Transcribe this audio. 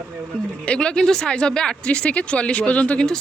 এগুলো কিন্তু সাইজ হবে 38 থেকে 44 পর্যন্ত কিন্তু।